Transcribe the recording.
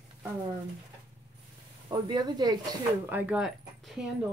Oh, the other day too, I got candles.